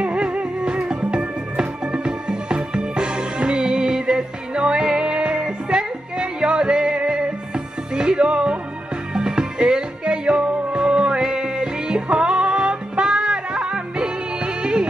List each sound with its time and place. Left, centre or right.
0.0 s music: right